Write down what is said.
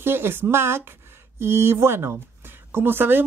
Es Mac. Y bueno, como sabemos,